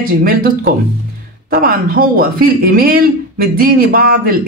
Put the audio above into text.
gmail.com. طبعا هو في الإيميل مديني بعض.